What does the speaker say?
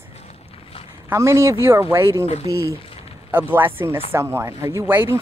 How many of you are waiting to be a blessing to someone? Are you waiting